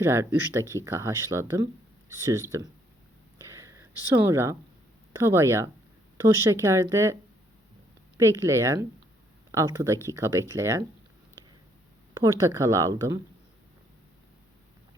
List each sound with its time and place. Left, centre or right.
0.0 s speech: centre
3.4 s a sound: centre
5.1 s speech: centre
8.2 s speech: centre
12.2 s speech: centre